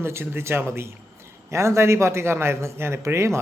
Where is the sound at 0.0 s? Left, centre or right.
Right.